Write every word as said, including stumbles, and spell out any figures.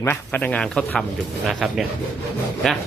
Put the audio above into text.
ไหมพนักงานเขาทำอยู่นะครับเนี่ย นะ